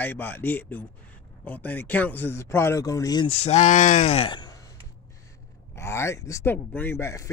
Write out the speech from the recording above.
About that though. Only thing that counts is the product on the inside. All right, this stuff will bring back.